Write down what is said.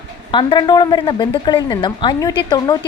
12ഓളം വരുന്ന ബന്ധുക്കളിൽ നിന്നും 590.